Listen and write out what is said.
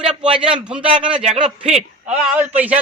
પોજરા ફૂમતા કાકાના ઝઘડો ફીટ. હવે આવે પૈસા.